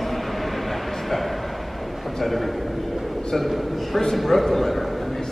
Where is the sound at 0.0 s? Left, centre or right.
Centre.